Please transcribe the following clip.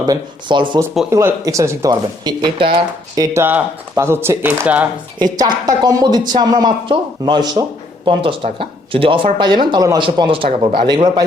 পারবেন, ফল ফ্রুটস এগুলো এক্সট্রা শিখতে পারবেন। এটা, এটা প্লাস হচ্ছে এটা, এই চারটা কম্বো দিচ্ছে আমরা মাত্র 950 টাকা। যদি অফার প্রাইস নেন তাহলে 950 টাকা পড়বে, আর রেগুলার প্রাইস।